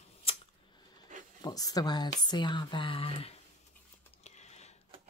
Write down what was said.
What's the word? See, are there.